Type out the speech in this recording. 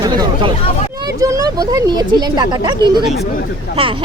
আপনার জন্য বোধহয় নিয়েছিলেন টাকাটা, কিন্তু হ্যাঁ।